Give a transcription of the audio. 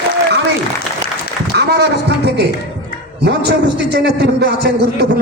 আমি আমার অবস্থান থেকে মঞ্চে উপস্থিত যে নেতৃবৃন্দ আছেন, গুরুত্বপূর্ণ।